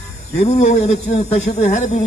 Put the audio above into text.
Demiryolu emekçilerinin taşıdığı her bir